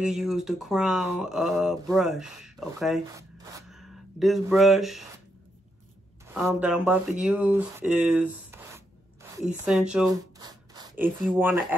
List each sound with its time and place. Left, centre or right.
0.0 s speech: centre
6.3 s speech: centre